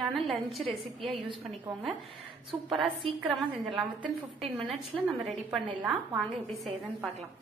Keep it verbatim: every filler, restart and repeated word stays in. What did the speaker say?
Lunch ரெசிபியாக use பண்ணிக்கோங்க. சூப்பராக சீக்கிரமாக செஞ்சிடலாம். வித்தின் ஃபிஃப்டீன் மினிட்ஸில் நம்ம ரெடி பண்ணிடலாம். வாங்க எப்படி செய்யுதுன்னு பார்க்கலாம்.